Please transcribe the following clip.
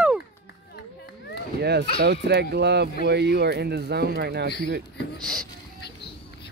Yes, throw to that glove, boy. You are in the zone right now. Keep it.